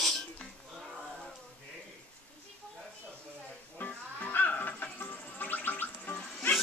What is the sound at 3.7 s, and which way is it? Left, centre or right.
Music, left.